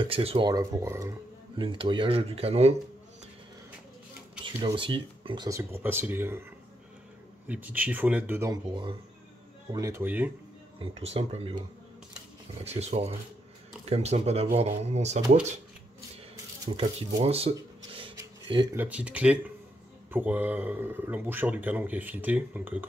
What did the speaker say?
Accessoire là pour le nettoyage du canon. Celui-là aussi, donc ça c'est pour passer les petites chiffonnettes dedans pour le nettoyer. Donc tout simple, mais bon, un accessoire quand même sympa d'avoir dans sa boîte. Donc la petite brosse et la petite clé pour l'embouchure du canon qui est filetée. Donc